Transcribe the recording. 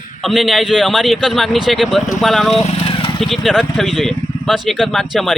અમને ન્યાય જોઈએ. અમારી એક જ માગણી છે કે રૂપાલાનો ટિકિટને રદ થવી જોઈએ. બસ એક જ માગ છે અમારી.